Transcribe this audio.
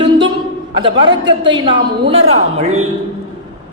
இருந்தும் அந்த பரக்கத்தை நாம் உணராமல்.